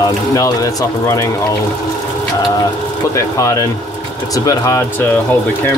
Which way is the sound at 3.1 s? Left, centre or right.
Left.